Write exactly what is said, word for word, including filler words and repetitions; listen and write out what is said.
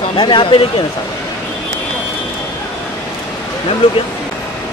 Ma'am यहाँ पे देखिए ना साहब, मैम लोग क्या।